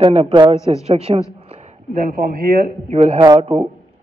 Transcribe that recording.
And privacy restrictions. Then from here you will have to